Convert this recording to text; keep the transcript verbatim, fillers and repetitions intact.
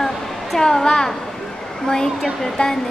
今日はもう一曲歌うんです。